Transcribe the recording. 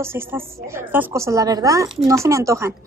Estas cosas, la verdad, no se me antojan.